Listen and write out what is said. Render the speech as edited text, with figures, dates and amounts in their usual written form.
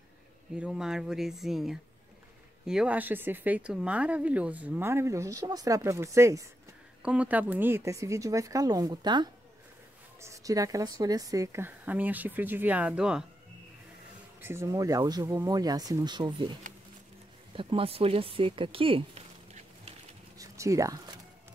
Virou uma arvorezinha. E eu acho esse efeito maravilhoso, maravilhoso. Deixa eu mostrar pra vocês como tá bonita. Esse vídeo vai ficar longo, tá? Preciso tirar aquelas folhas secas. A minha chifre de veado, ó. Preciso molhar. Hoje eu vou molhar se não chover. Tá com umas folhas secas aqui. Deixa eu tirar.